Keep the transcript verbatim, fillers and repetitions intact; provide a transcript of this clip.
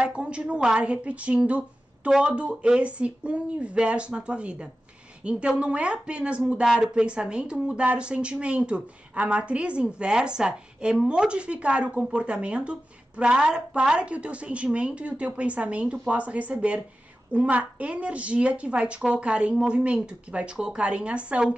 Continuar repetindo todo esse universo na tua vida. Então, não é apenas mudar o pensamento, mudar o sentimento. A matriz inversa é modificar o comportamento para, para que o teu sentimento e o teu pensamento possa receber uma energia que vai te colocar em movimento, que vai te colocar em ação.